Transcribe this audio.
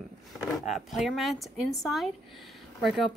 player mat inside. We're going to